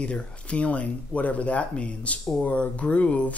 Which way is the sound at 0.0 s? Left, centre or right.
Left.